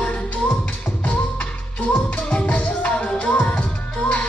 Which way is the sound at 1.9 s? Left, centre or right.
Left.